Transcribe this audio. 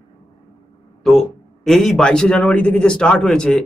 তো এই 22শে জানুয়ারি থেকে যে স্টার্ট হয়েছে,